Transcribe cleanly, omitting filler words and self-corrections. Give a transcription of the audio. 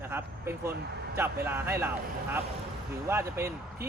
นะครับ เป็นคนจับเวลาให้เรานะครับ หรือว่าจะเป็นพี่